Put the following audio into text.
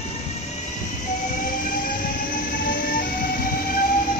(no speech)